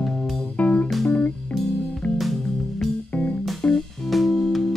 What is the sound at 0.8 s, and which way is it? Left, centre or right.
Music, centre.